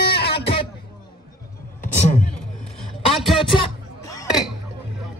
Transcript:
Uncle.